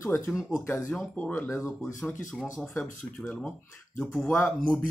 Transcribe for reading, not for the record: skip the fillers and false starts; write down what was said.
C'est une occasion pour les oppositions qui souvent sont faibles structurellement de pouvoir mobiliser.